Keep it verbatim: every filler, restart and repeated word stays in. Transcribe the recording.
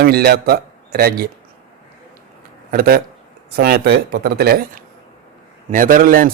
ഇല്ലാത്ത രാജ്യം. അടുത്ത സമയത്ത് പത്രത്തിൽ നെതർലാൻഡ്സ്.